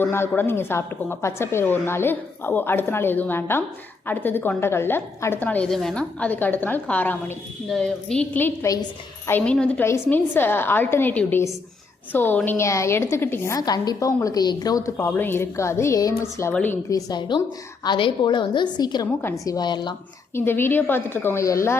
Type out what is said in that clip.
ஒரு நாள் கூட நீங்கள் சாப்பிட்டுக்கோங்க. பச்சைப்பயிறு ஒரு நாள், அடுத்த நாள் எதுவும் வேண்டாம். அடுத்தது கொண்டக்கடலை, அடுத்த நாள் எதுவும் வேணாம். அதுக்கு அடுத்த நாள் காராமணி. இந்த வீக்லி ட்வைஸ், ஐ மீன் வந்து twice means alternative days. So நீங்கள் எடுத்துக்கிட்டிங்கன்னா கண்டிப்பாக உங்களுக்கு egg growth problem இருக்காது. ஏஎம்ஹெச் லெவலும் இன்க்ரீஸ் ஆகிடும். அதே போல் வந்து சீக்கிரமும் கன்சீவ் ஆயிடலாம். இந்த வீடியோ பார்த்துட்டு இருக்கவங்க எல்லா.